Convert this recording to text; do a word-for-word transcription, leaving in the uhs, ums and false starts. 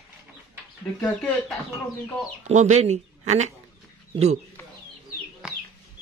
Degage tak suruh mingko. Ngombeni, anek. Duh.